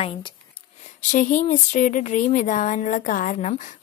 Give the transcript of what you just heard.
Shahi മിസ്ട്രിയുടെ dream ഇതാവാനുള്ള കാരണം.